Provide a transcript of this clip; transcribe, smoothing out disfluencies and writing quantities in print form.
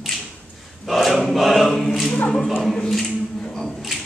Ba-dum, ba-dum, bum.